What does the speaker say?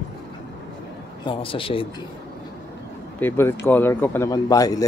Ako sa shade. Favorite color ko pa naman violet.